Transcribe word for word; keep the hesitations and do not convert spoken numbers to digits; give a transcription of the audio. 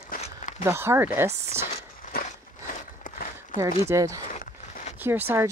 The hardest. We already did Kearsarge.